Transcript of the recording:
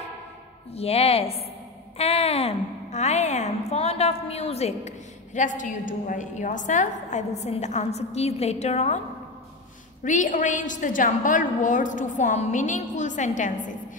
Yes, am. I am fond of music. Rest you do yourself. I will send the answer keys later on. Rearrange the jumbled words to form meaningful sentences.